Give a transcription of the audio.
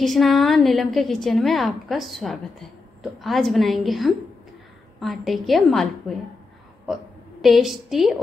कृष्णा नीलम के किचन में आपका स्वागत है। तो आज बनाएंगे हम आटे के मालपुए और टेस्टी।